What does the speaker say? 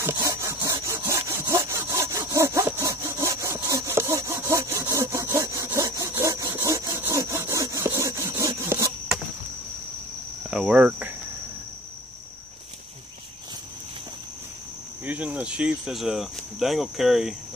That'll work. Using the sheath as a dangle carry